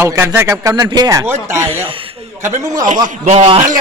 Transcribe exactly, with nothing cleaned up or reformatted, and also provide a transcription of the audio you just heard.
เอากันซะกับกำนันเพีย โอ้ยตายแล้วใครเป็นมึงมึงเอาปะ บ่